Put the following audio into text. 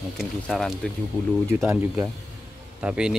Mungkin kisaran 70 jutaan juga. Tapi ini